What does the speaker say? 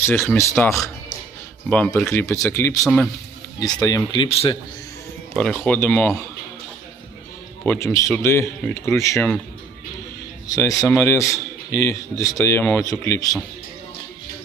В цих містах бампер кріпиться кліпсами. Дістаємо кліпси, переходимо потім сюди, відкручуємо цей саморез і дістаємо оцю кліпсу.